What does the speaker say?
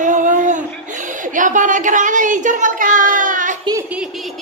Yaabana garaacday Jarmalka.